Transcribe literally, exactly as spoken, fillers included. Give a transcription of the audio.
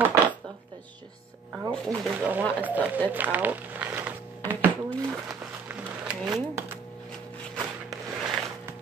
Stuff that's just out. Oh, there's a lot of stuff that's out, actually. Okay.